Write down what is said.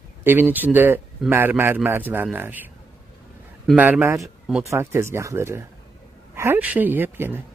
Evin içinde mermer merdivenler, mermer mutfak tezgahları, her şey yepyeni.